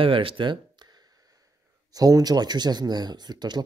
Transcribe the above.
Kelaverishda Sovunchilar ko'chasida yurtdoshlar.